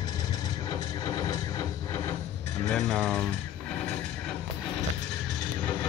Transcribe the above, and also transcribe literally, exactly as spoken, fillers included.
And then um,